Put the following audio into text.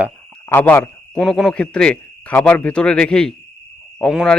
আবার কোনো কোনো ক্ষেত্রে খাবার ভেতরে রেখেই অঙ্গনারী।